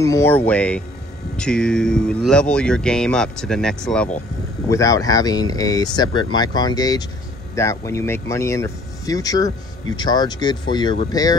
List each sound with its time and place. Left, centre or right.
0.0 s speech: centre